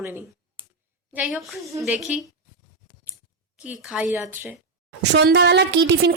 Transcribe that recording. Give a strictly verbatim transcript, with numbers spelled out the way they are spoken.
মনে নেই। যাই হোক, দেখি কি খাই রাত্রে। সন্ধ্যাবেলা কি টিফিন।